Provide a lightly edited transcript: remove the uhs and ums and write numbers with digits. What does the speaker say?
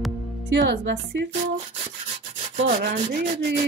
پیاز و سیر رو با رنده ریز.